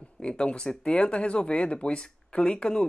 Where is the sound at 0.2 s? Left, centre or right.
Left.